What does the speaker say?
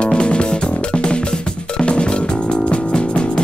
(no speech)